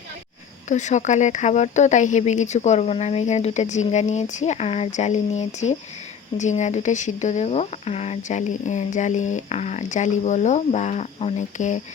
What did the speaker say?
তো সকালের খাবার তো, তাই হেভি কিছু করব না। আমি এখানে দুইটা ঝিঙ্গা নিয়েছি আর জালি নিয়েছি। ঝিঙ্গা দুটো সিদ্ধ দেবো, আর জালি জালি জালি বলো বা অনেকে।